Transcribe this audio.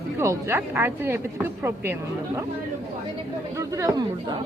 Olacak. Arteria hepatica propria'nın dalı. Durduralım burada.